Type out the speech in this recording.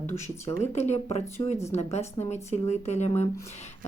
Душі цілителі працюють з небесними цілителями.